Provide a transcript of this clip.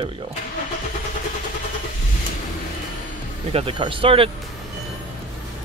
There we go. We got the car started.